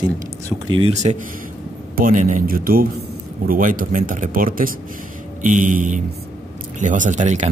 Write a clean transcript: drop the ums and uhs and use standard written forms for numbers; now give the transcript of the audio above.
Suscribirse, ponen en YouTube Uruguay Tormentas Reportes y les va a saltar el canal.